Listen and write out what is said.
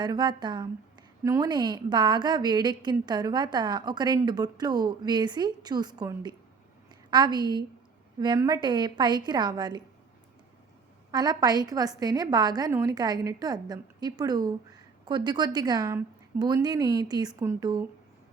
తరువాత నూనె బాగా వేడెక్కిన తరువాత ఒక 2 బొట్లు వేసి చూసుకోండి. అవి వెమ్మటే పైకి రావాలి. అలా పైకి వస్తేనే బాగా నూనె కాగినట్టు అర్థం. ఇప్పుడు కొద్ది కొద్దిగా బూందీని తీసుకుంటూ.